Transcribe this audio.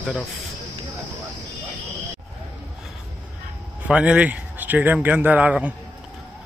तरफ। Finally stadium के अंदर आ रहा हूँ।